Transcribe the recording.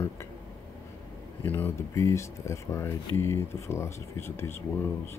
You know, The Beast, the FRID, the philosophies of these worlds,